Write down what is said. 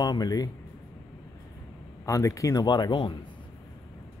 Family and the King of Aragon.